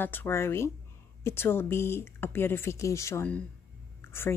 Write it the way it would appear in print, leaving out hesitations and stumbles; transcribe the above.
Not worry, it will be a purification for